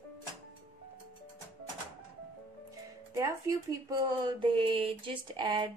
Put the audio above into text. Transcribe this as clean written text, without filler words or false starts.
There are few people, they just add